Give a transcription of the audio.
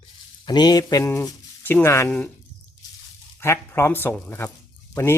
อันนี้เป็นชิ้นงาน แพ็คพร้อมส่งนะครับ วันนี้